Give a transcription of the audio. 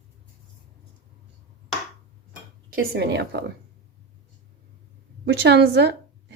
Kesimini yapalım. Bıçağınızı